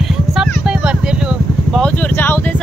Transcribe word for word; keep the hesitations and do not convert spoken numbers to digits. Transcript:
सबै भत्तेलु भाउजूहरू चाहिँ आउँदैछ।